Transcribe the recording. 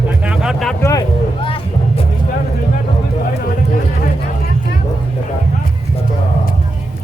นะครับนับด้วย ถึงแล้วถึงแล้วต้องขึ้นไปหน่อยนะครับ แล้วก็